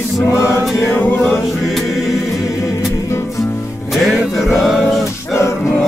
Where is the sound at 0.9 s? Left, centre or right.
Left.